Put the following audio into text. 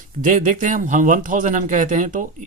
देखते हैं हम 1000 हम कहते हैं तो।